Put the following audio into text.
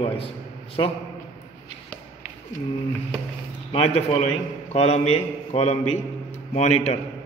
Device. So match the following: column A, column B, monitor.